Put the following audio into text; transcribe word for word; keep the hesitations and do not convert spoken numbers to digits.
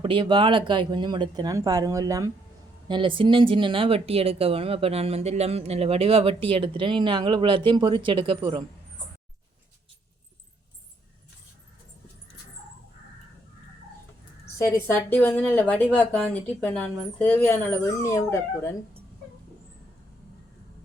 அப்படியே வாழைக்காய் கொஞ்சம் எடுத்து நான் பாருங்க, எல்லாம் நல்ல சின்ன சின்னனாக வெட்டி எடுக்க வேணும். அப்போ நான் வந்து எல்லாம் நல்ல வடிவாக வெட்டி எடுத்துட்டேன். இனி நாங்களும் இவ்வளோத்தையும் பொரிச்சு எடுக்க போகிறோம். சரி, சட்டி வந்து நல்ல வடிவாக காஞ்சிட்டு இப்போ நான் வந்து தேவையான அளவு எண்ணெயை விட போகிறேன்.